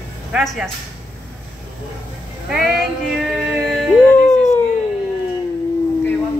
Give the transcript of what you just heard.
Gracias. Thank you. This is good. Okay, one.